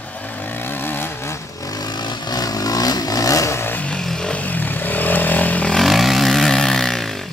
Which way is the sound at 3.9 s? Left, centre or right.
Centre.